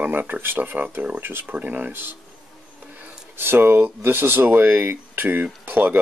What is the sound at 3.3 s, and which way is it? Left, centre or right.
Speech, right.